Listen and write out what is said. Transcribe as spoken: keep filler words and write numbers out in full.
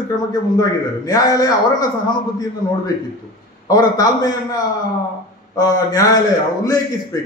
ಕ್ರಮಕ್ಕೆ ಮುಂದಾಗಿದ್ದಾರೆ. ನ್ಯಾಯಾಲಯ ಅವರನ್ನ ಸಹಾನುಭೂತಿಯನ್ನು ನೋಡಬೇಕಿತ್ತು, ಅವರ ತಾಳ್ಮೆಯನ್ನ ನ್ಯಾಯಾಲಯ ಉಲ್ಲೇಖಿಸಬೇಕು.